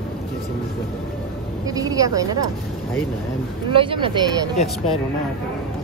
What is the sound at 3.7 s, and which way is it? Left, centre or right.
Speech, centre.